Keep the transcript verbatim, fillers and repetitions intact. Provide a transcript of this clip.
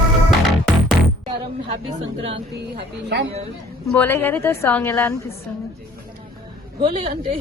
Happy Sankranti, happy new year. Bole గారితో song ఎలా అనిపిస్తుంది? భోలే అంటే.